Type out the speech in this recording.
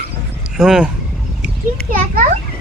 હું?